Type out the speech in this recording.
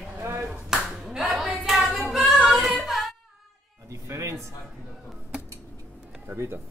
Up and down the boulevard. La differenza. Capito?